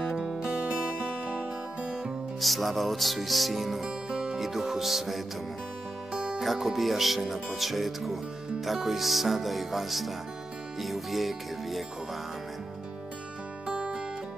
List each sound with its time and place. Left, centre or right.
0.0 s music: centre
0.6 s music: right
2.4 s speech: centre
3.8 s music: centre
4.4 s speech: centre
6.1 s music: right
6.4 s speech: centre
13.7 s music: right